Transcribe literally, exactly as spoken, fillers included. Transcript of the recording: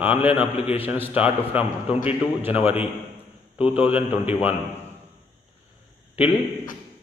Online application start from twenty two January two thousand twenty one till.